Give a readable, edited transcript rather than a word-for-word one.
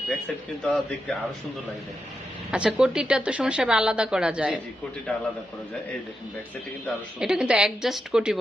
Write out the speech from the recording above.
Back side কিন্তু দেখতে আরো সুন্দর লাগে দেখেন। আচ্ছা, কোটিটা তো সমস্যা আলাদা করা যায়। জি, কোটিটা আলাদা করা যায়। এই দেখেন ব্যাক সাইডে কিন্তু আরো সুন্দর। এটা কিন্তু অ্যাডজাস্ট কোটি।